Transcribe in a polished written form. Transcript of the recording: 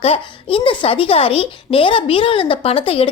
இந்த சதிகாரி நேரா பீரோல இருந்த பணத்தை.